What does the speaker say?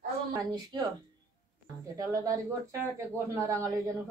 अब निस्क्यो। त्यो डल्लो बारी गोठ छ, त्यो गोठमा रङ्गोली।